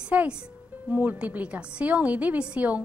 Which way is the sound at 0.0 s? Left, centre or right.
Right.